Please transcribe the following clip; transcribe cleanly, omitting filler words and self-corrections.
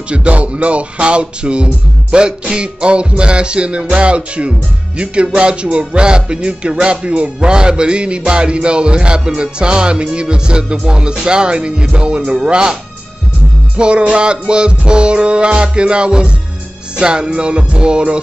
You don't know how to, but keep on smashing and route you. You can route you a rap and you can rap you a rhyme, but anybody know that happened the time and you just said the one to sign and you know in the rock. Puerto Rock was Puerto Rock and I was signing on the Puerto.